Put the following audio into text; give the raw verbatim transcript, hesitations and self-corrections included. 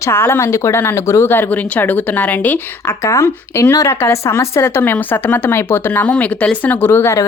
చాలా మంది కూడా నన్ను గురువు గారి గురించి అడుగుతున్నారండి. అక్క, ఎన్నో రకాల సమస్యలతో మేము సతమతమైపోతున్నాము, మీకు తెలిసిన గురువు గారు.